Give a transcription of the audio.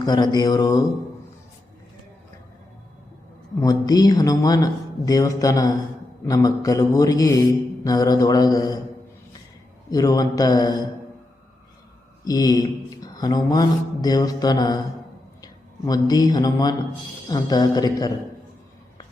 ದೇವರು ಮುದ್ದಿ ಹನುಮಾನ್ ದೇವಸ್ಥಾನ ನಮ್ಮ ಕಲಬುರಗಿ ನಗರದೊಳಗೆ ಇರುವಂಥ ಈ ಹನುಮಾನ್ ದೇವಸ್ಥಾನ ಮುದ್ದಿ ಹನುಮಾನ್ ಅಂತ ಕರೀತಾರೆ.